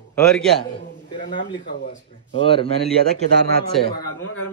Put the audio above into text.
और क्या, तेरा नाम लिखा हुआ इस पे। और मैंने लिया था केदारनाथ से।